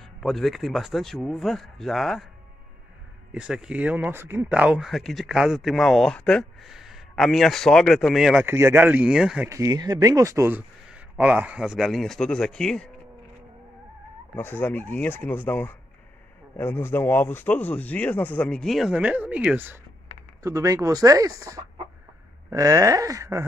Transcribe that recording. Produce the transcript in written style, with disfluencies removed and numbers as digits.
Pode ver que tem bastante uva já. Esse aqui é o nosso quintal aqui de casa, tem uma horta. A minha sogra também, ela cria galinha aqui, é bem gostoso. Olha lá, as galinhas todas aqui. Nossas amiguinhas que nos dão, elas nos dão ovos todos os dias, nossas amiguinhas, não é mesmo, amiguinhos? Tudo bem com vocês? É?